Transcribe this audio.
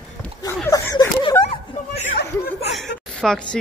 Fuck.